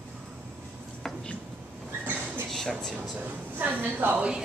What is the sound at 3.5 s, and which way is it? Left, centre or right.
Speech, right.